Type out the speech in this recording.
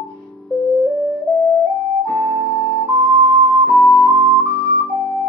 (no speech)